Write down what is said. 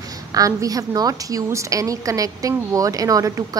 And we have not used any connecting word in order to